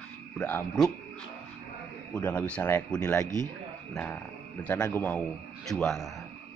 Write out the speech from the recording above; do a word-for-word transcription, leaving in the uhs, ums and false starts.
Udah ambruk, udah nggak bisa layak huni lagi. Nah, rencana gue mau jual.